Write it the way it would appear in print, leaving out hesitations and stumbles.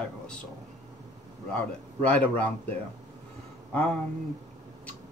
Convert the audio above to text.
Or so, right around there.